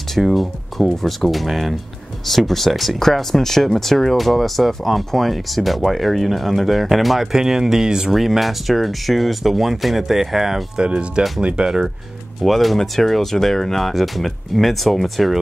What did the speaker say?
Too cool for school, man. Super sexy. Craftsmanship, materials, all that stuff on point. You can see that white air unit under there. And in my opinion, these remastered shoes, the one thing that they have that is definitely better, whether the materials are there or not, is that the midsole material.